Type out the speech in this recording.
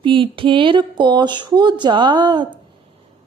পিঠের কষ জাত।